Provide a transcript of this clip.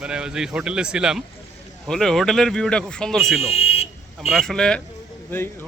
মানে যে হোটেলে ছিলাম, হোটেলের ভিউটা খুব সুন্দর ছিল। আমরা আসলে যেই